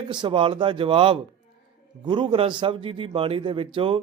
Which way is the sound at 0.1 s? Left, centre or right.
Centre.